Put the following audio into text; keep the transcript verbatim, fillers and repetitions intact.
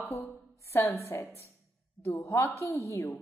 Sunset, do Rock in Rio.